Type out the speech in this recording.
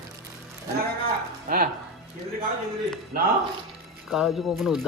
હા. કાળજુ કોકનું.